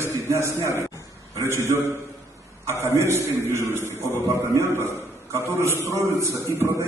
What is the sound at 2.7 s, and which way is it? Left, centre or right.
A man's voice, right.